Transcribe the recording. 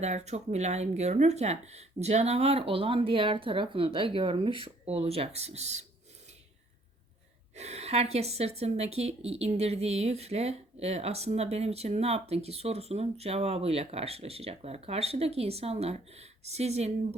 Çok mülayim görünürken canavar olan diğer tarafını da görmüş olacaksınız. Herkes sırtındaki indirdiği yükle aslında benim için ne yaptın ki sorusunun cevabıyla karşılaşacaklar. Karşıdaki insanlar sizin bu